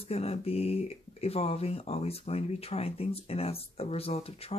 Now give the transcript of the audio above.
Going to be evolving, always going to be trying things, and as a result of trying.